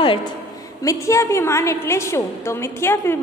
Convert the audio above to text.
અર્થ. મિથ્યાભિમાન એટલે શું? તો મિથ્યાભિમાન.